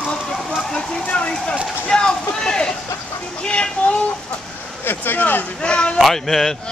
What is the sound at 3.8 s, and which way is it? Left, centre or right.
Speech, left.